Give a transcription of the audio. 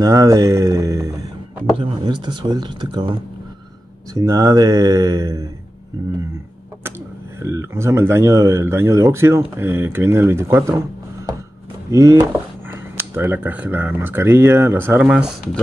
Nada de... ¿Cómo se llama? Mira, está suelto este cabrón. Sin nada de... ¿cómo se llama? El daño de óxido que viene en el 24. Y trae la caja, la mascarilla, las armas.